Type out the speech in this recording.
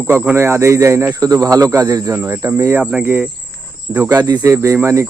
কখনোই আদেশ দেয় না, শুধু ভালো কাজের জন্য। একটা মেয়ে আপনাকে ধোকা দিছে, বেইমানি।